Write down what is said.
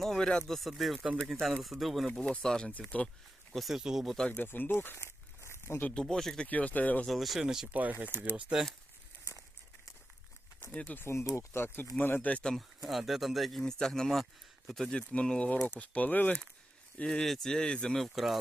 Новий ряд досадив, там до кінця не досадив, бо не було саджанців, то косив сугубо так, де фундук. Вон тут дубочок такий росте, я його залишив, не чіпаю, хай собі росте. І тут фундук. Так, тут в мене десь там, де там в деяких місцях нема, то тоді минулого року спалили і цієї зими вкрали.